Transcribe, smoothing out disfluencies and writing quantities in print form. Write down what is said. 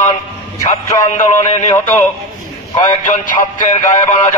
ছাত্র আন্দোলনে নিহত কয়েকজন ছাত্রের গায়েবানা।